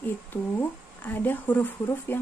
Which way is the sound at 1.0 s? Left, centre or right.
Left.